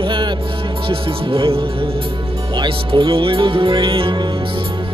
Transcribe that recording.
Perhaps it's just as well. Why spoil your little dreams?